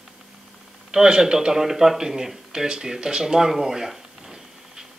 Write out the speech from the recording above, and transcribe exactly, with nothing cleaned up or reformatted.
Toisen tota noin puddingin testiin, että tässä on mangoa ja.